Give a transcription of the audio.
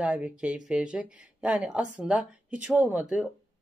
Bir keyif verecek. Yani aslında hiç olmadığı.